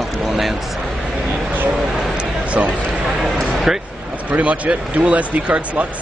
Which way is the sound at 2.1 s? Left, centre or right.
Right.